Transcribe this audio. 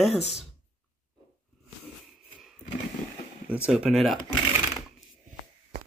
This. Let's open it up.